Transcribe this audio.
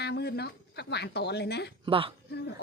มืดเนาะผักหวานตอนเลยนะ บ่